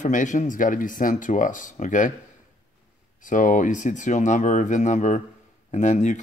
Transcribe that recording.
Information's got to be sent to us, okay? So you see the serial number, VIN number, and then you